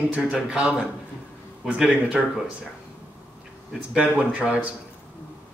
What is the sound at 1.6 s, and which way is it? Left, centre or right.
Speech, centre.